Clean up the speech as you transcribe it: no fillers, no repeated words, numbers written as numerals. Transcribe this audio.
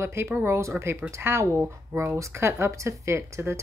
Paper rolls or paper towel rolls cut up to fit to the